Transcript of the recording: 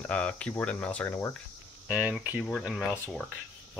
Keyboard and mouse are going to work. And keyboard and mouse work.